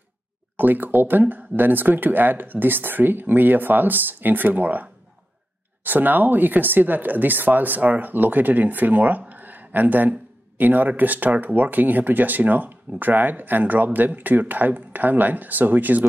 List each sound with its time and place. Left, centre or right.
0.6 s speech: right
5.9 s speech: right